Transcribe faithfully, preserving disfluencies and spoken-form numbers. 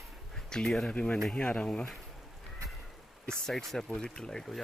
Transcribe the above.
Clear अभी मैं नहीं आ रहा हूँ, इस साइड से अपोजिट लाइट हो जाए।